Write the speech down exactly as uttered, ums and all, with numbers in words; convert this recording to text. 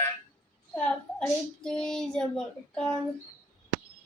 Calf আলিফ দুই জবর কান।